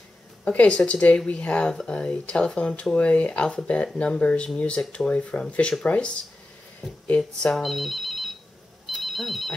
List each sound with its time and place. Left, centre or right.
0.5 s speech: left
6.8 s speech: centre
8.8 s telephone bell ringing: centre